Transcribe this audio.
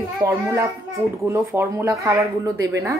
Formula ফুডগুলো, formula খাবারগুলো দেবে না।